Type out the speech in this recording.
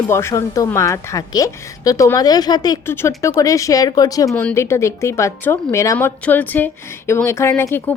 বসন্ত মা থাকে। তো তোমাদের সাথে একটু ছোট্ট করে শেয়ার করছে। মন্দিরটা দেখতেই পাচ্ছ মেরামত চলছে এবং এখানে নাকি খুব